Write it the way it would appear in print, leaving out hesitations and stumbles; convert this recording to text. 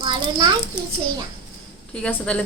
বলো না, কিছুই না। ঠিক আছে তাহলে।